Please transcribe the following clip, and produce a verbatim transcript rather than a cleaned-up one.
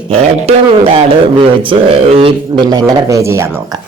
A T M card ഉപയോഗിച്ച് ഈ bill എങ്ങനെ പേ ചെയ്യാൻ നോക്കാം.